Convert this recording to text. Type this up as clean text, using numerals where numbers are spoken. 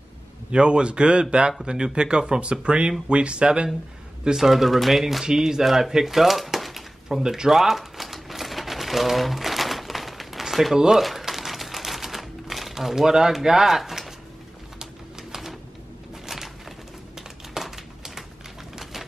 Yo, what's good? Back with a new pickup from Supreme, week 7. These are the remaining tees that I picked up from the drop. So let's take a look at what I got.